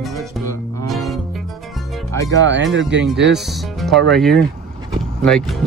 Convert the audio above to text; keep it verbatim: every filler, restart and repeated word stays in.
Much, but um, I got I ended up getting this part right here, like.